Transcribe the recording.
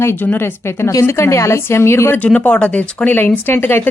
ఈ జున్ను రెసిపీ అయితే ఎందుకంటే ఆలస్యం, మీరు కూడా జున్ను పౌడర్ తెచ్చుకొని ఇలా ఇన్స్టెంట్ గా అయితే.